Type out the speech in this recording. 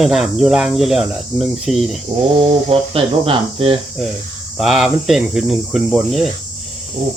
น้ำอยู่ล่างอยู่แล้วล่ะ14นี่ โอ้ พอใต้ลงน้ำเต เออ ปลามันเต้นขึ้นบนนี่ โอ้